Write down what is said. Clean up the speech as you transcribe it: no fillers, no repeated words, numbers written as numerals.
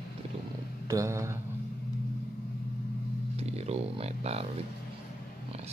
Biru muda, biru metalik.